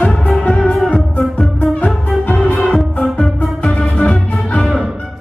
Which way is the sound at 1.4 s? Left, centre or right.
Left.